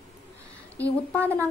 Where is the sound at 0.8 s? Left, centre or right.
Centre.